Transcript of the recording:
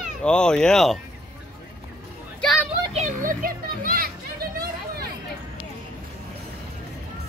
Oh, yeah. John, look at the left. There's another one.